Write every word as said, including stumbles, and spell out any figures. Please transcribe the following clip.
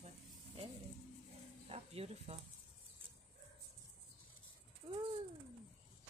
But there it is. How beautiful. Ooh.